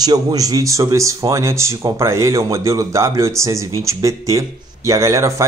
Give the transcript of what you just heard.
Tinha alguns vídeos sobre esse fone antes de comprar ele, é o modelo W820BT, e a galera faz